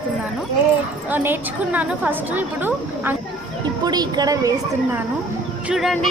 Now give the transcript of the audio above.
నేర్చుకున్నాను ఫస్ట్. ఇప్పుడు ఇక్కడ వేస్తున్నాను చూడండి.